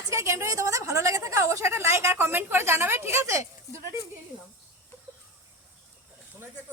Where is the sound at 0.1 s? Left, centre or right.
Right.